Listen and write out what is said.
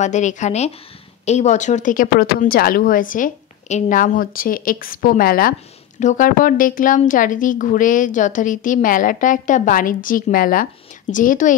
আমাদের এখানে এই বছর থেকে প্রথম চালু হয়েছে। এর নাম হচ্ছে এক্সপো মেলা। ঢোকার পর দেখলাম চারিদিক ঘুরে যথারীতি মেলাটা একটা বাণিজ্যিক মেলা। যেহেতু।